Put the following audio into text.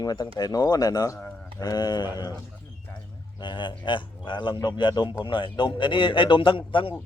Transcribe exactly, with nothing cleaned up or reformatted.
มาตั้งแต่โน้นน่ะเนาะเออ นะฮะอ่ะมาลองดมยาดมผมหน่อยดมอันนี้ไอ้ดมทั้งทั้ง